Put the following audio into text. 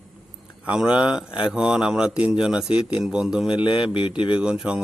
আমরা তিনজন আছি, তিন বন্ধু মিলে বিউটি বেগুন।